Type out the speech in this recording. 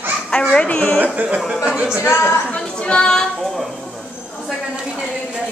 I'm ready. こんにちは。こんにちは。お魚見てる。